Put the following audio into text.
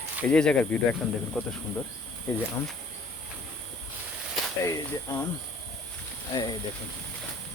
এই যে জায়গার ভিডিও এখন দেখুন কত সুন্দর। এই যে আম, এই যে আম, এই দেখুন।